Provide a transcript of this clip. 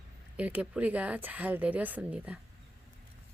이렇게 뿌리가 잘 내렸습니다.